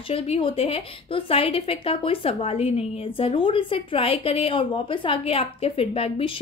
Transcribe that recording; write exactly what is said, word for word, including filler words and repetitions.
भी होते हैं, तो साइड इफेक्ट का कोई सवाल ही नहीं है। ज़रूर इसे ट्राई करें और वापस आके आपके फीडबैक भी।